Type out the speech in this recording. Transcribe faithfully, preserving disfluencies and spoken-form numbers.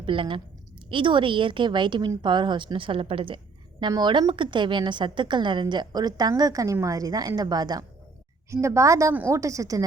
இல்லைங்க, இது ஒரு இயற்கை வைட்டமின் பவர் ஹவுஸ்னு சொல்லப்படுது. நம்ம உடம்புக்கு தேவையான சத்துக்கள் நிறைஞ்ச ஒரு தங்க கனி மாதிரி தான் இந்த பாதாம். இந்த பாதாம் ஊட்டச்சத்து.